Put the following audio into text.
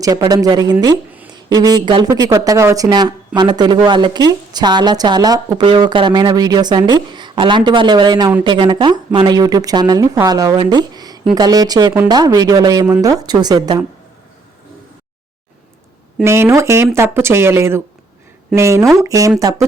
చెప్పడం జరిగింది. ఇవి గల్ఫ్కి కొత్తగా వచ్చిన మన తెలుగు వాళ్ళకి చాలా చాలా ఉపయోగకరమైన వీడియోస్ అండి. అలాంటి వాళ్ళు ఎవరైనా ఉంటే కనుక మన యూట్యూబ్ ఛానల్ని ఫాలో అవ్వండి. ఇంకా లేట్ చేయకుండా వీడియోలో ఏముందో చూసేద్దాం. నేను ఏం తప్పు చేయలేదు. నేను ఏం తప్పు.